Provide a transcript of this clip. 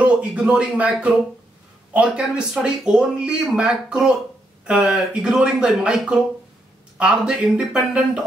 Ignoring macro? Or can we study only macro ignoring the micro? Are they independent?